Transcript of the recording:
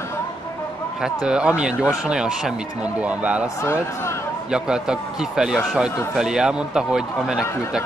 Hát amilyen gyorsan, olyan semmit mondóan válaszolt. Gyakorlatilag kifelé, a sajtó felé elmondta, hogy a menekültek